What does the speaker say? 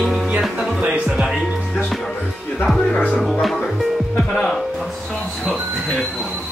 演劇やったことない人が演劇。屋敷が当たる。いや、ダブルからしたら交換なんだけどさ。だからファッションショーって。